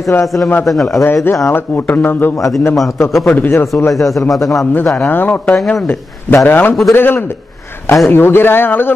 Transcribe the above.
സ്വല്ലല്ലാഹു അലൈഹി വസല്ലം തങ്ങൾ, അതായത് ആളെ കൂട്ടേണ്ടതും അതിന്റെ മഹത്വമൊക്കെ പഠിപ്പിച്ച റസൂലുള്ളാഹി സ്വല്ലല്ലാഹു അലൈഹി വസല്ലം തങ്ങൾ അന്ന് ധാരാളം ഒട്ടകങ്ങളുണ്ട്, ധാരാളം കുതിരകളുണ്ട്, യോഗ്യരായ ആളുകൾ.